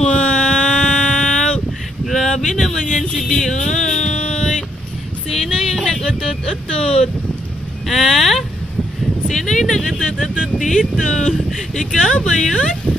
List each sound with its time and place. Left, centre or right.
0.0 s a sound: left
5.3 s music: centre
7.9 s vehicle: centre
9.3 s speech: centre